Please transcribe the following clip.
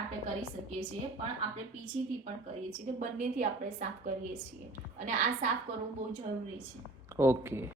આપણે કરી શકીએ છીએ, પણ આપણે પીછીથી પણ કરીએ છીએ, એટલે બંનેથી આપણે સાફ કરીએ છીએ અને આ સાફ કરવું બહુ જરૂરી છે. ઓકે.